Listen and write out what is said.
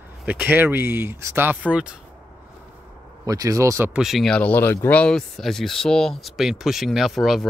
The Kerry starfruit, which is also pushing out a lot of growth. As you saw, it's been pushing now for over